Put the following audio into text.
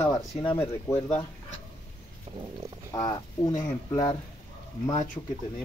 Barcina me recuerda a un ejemplar macho que tenemos.